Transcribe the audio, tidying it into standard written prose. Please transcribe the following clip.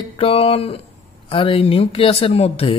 Electron আর এই নিউক্লিয়াসের মধ্যে।